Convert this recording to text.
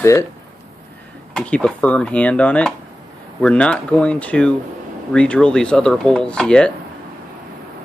Bit. You keep a firm hand on it. We're not going to redrill these other holes yet.